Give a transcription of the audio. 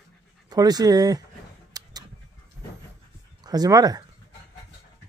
폴리시 하지 마라.